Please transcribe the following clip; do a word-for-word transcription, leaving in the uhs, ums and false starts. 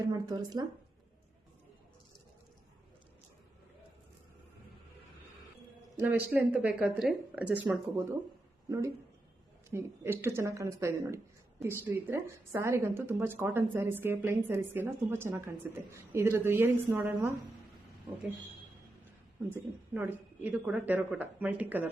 ಮಾಡಿ ತೋರಿಸ್ಲಾ? ನಾವು ಎಷ್ಟು ಲೆಂತ್ ಬೇಕಾದರೆ ಅಡ್ಜಸ್ಟ್ ಮಾಡ್ಕೋಬೋದು. ನೋಡಿ, ಹೀಗೆ ಎಷ್ಟು ಚೆನ್ನಾಗಿ ಕಾಣಿಸ್ತಾ ಇದೆ ನೋಡಿ. ಇಷ್ಟು ಇದ್ದರೆ ಸ್ಯಾರಿಗಂತೂ ತುಂಬ, ಕಾಟನ್ ಸ್ಯಾರೀಸ್ಗೆ, ಪ್ಲೈನ್ ಸ್ಯಾರೀಸ್ಗೆಲ್ಲ ತುಂಬ ಚೆನ್ನಾಗಿ ಕಾಣಿಸುತ್ತೆ. ಇದರದ್ದು ಇಯರಿಂಗ್ಸ್ ನೋಡೋಣವಾ? ಓಕೆ, ಒಂದು ಸೆಕೆಂಡ್. ನೋಡಿ, ಇದು ಕೂಡ ಟೆರಕೋಟ ಮಲ್ಟಿ ಕಲರ್.